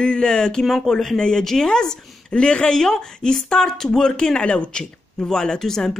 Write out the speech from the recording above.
كيما نقولوا حنايا جهاز، les rayons ي start working على وجهي، voilà tout.